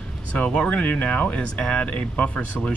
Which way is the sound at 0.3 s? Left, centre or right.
Left.